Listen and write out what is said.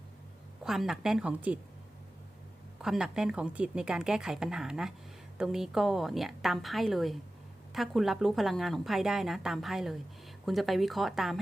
ความหนักแน่นของจิต ความหนักแน่นของจิตในการแก้ไขปัญหานะ ตรงนี้ก็เนี่ยตามไพ่เลย ถ้าคุณรับรู้พลังงานของไพ่ได้นะ ตามไพ่เลย คุณจะไปวิเคราะห์ตาม